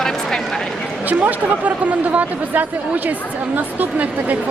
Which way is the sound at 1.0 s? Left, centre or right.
Right.